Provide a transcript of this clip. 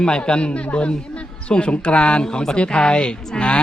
ใหม่กันบนช่วงสงกรานต์ของประเทศไทยนะ